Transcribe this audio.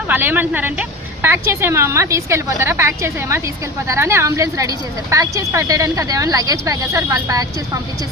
వాళ్ళు ఏమంటున్నారంటే ప్యాక్ చేసేమా అమ్మ తీసుకెళ్ళిపోతారా, ప్యాక్ చేసేమా తీసుకెళ్ళిపోతారా అని అంబులెన్స్ రెడీ చేశారు. ప్యాక్ చేసి పెట్టేయడానికి అదేమైనా luggage bag sir, వాళ్ళు ప్యాక్ చేసి పంపించేసి.